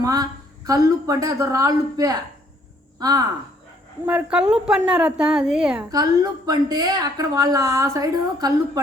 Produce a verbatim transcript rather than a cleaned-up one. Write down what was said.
అమ్మా, కల్లుప్పు అంటే అదో రాళ్ళుప్పే. ఆ. మరి కల్లుప్పు అన్నారు అత్త అది. కల్లుప్పు అంటే అక్కడ వాళ్ళ ఆ సైడు కల్లుప్పు.